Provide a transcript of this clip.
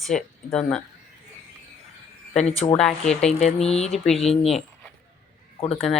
ഇതൊന്ന് പിന്നെ ചൂടാക്കിയിട്ട് ഇതിന്റെ നീര് പിഴിഞ്ഞ് കൊടുക്കുന്ന.